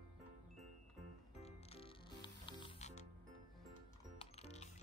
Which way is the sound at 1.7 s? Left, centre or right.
Centre.